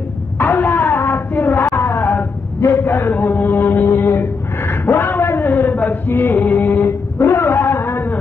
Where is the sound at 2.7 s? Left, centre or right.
Left.